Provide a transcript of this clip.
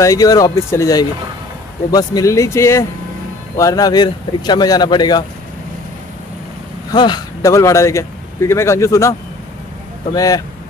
आएगी और वापस चली जाएगी। तो बस मिलनी चाहिए, वरना फिर रिक्शा में जाना पड़ेगा। हाँ, डबल भाड़ा देके, क्योंकि मैं कंजूस हूँ ना, तो मैं।